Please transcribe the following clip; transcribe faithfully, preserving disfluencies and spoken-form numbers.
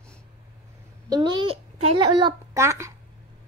Ini kaila ulop kak.